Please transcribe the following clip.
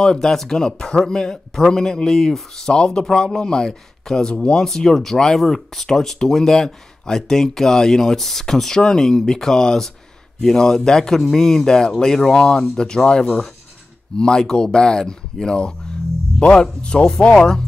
If that's gonna permanently solve the problem, because once your driver starts doing that, I think you know, it's concerning, because you know, that could mean that later on the driver might go bad, you know. But so far,